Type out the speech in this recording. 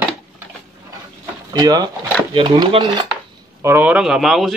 Iya, ya dulu kan orang-orang nggak mau sih.